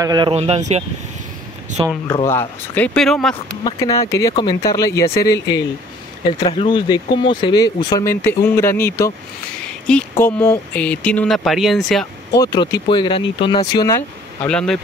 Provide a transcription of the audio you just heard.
Valga la redundancia, son rodados, ¿ok? Pero más que nada quería comentarle y hacer el trasluz de cómo se ve usualmente un granito y cómo tiene una apariencia otro tipo de granito nacional, hablando de